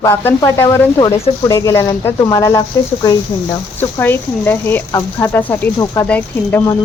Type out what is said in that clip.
वाकण फाट्यावरून थोडेसे पुढे गेल्यानंतर तुम्हाला लागते सुकळी खिंड. सुकळी खिंड हे अपघातासाठी धोकादायक खिंड म्हणून.